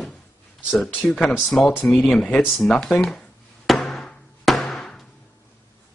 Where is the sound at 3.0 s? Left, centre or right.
Centre.